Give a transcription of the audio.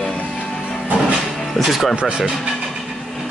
This is quite impressive.